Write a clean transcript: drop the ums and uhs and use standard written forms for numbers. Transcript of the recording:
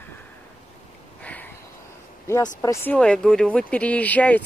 Я спросила, я говорю, вы переезжаете?